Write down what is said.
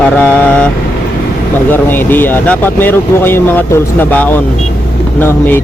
Para magkaroon ng idea. Dapat meron po kayong mga tools na baon, no? May